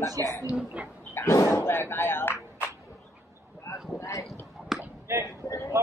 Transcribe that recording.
得嘅，加油嘅，加油！